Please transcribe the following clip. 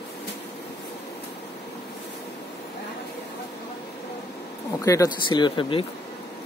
ওকে, এটা হচ্ছে silver fabric.